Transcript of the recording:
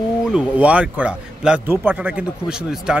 ফুল work করা, plus দোপাট্টাটা কিন্তু খুবই সুন্দর।